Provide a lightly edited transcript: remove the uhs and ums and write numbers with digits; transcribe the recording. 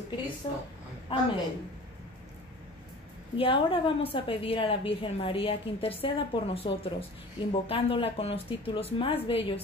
Jesucristo. Amén. Y ahora vamos a pedir a la Virgen María que interceda por nosotros, invocándola con los títulos más bellos.